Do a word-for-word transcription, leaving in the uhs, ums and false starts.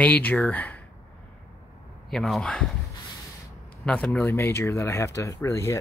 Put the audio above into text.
Major, you know, nothing really major that I have to really hit.